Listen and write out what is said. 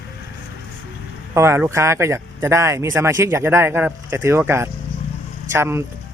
เพราะว่าลูกค้าก็อยากจะได้มีสมาชิกอยากจะได้ก็จะถือโอกาส ชำ